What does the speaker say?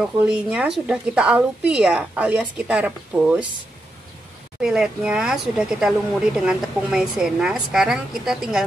Brokolinya sudah kita alupi ya, alias kita rebus. Filetnya sudah kita lumuri dengan tepung maizena. Sekarang kita tinggal